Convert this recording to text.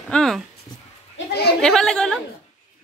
অঁ, এইফালে গ'লো।